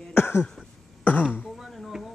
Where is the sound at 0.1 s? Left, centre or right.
Left.